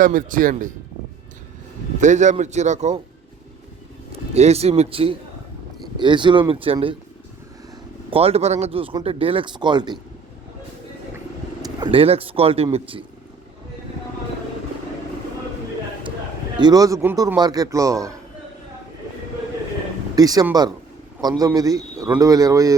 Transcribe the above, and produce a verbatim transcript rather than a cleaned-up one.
మిర్చి అండి. తేజ మిర్చి రకం ఏసీ మిర్చి, ఏసీలో మిర్చి అండి. క్వాలిటీ పరంగా చూసుకుంటే deluxe quality, deluxe quality మిర్చి. ఈరోజు గుంటూరు మార్కెట్లో డిసెంబర్ పంతొమ్మిది రెండు వేల ఇరవై.